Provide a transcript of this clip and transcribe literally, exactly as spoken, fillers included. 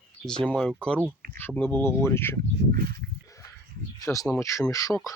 Знімаю кору, щоб не було горічі. Зараз намочу мішок.